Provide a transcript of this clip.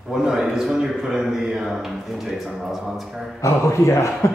Well, no, it was when you were putting the intakes on Razvan's car. Oh, yeah.